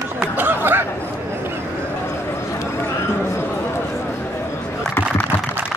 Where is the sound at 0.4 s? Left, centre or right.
Right.